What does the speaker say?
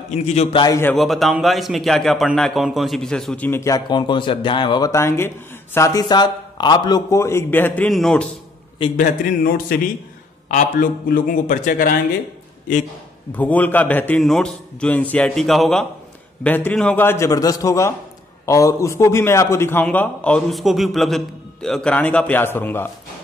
इनकी जो प्राइस है वह बताऊंगा, इसमें क्या क्या पढ़ना है, कौन कौन सी विषय सूची में क्या कौन कौन से अध्याय हैं वह बताएंगे। साथ ही साथ आप लोग को एक बेहतरीन नोट्स से भी आप लोगों को परिचय कराएंगे। एक भूगोल का बेहतरीन नोट्स जो एनसीईआरटी का होगा, बेहतरीन होगा, जबरदस्त होगा, और उसको भी मैं आपको दिखाऊंगा और उसको भी उपलब्ध कराने का प्रयास करूंगा।